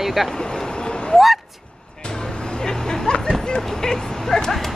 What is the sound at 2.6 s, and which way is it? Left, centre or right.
Vehicle, centre.